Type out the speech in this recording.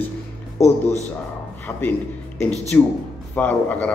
All those happened, and still Pharaoh.